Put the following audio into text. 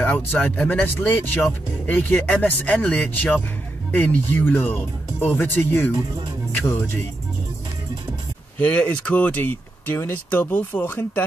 Outside M&S Late Shop, aka MSN Late Shop, in Ewloe. Over to you, Cody. Here is Cody doing his double fucking.